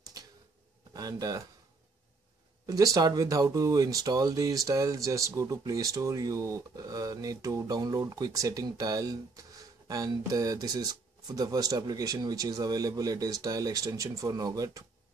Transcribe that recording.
And we'll just start with how to install these tiles. Just go to Play Store. You need to download quick setting tile, and this is for the first application which is available. It is tile extension for Nougat.